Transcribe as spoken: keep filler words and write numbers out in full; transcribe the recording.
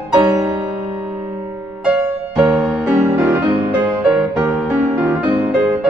(no speech)